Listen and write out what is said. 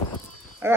I got